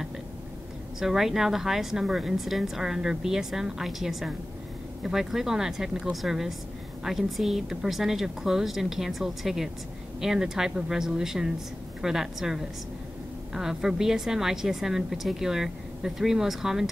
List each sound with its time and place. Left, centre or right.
0.9 s a woman's voice: centre